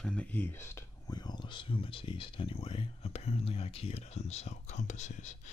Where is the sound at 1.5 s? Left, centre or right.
Left.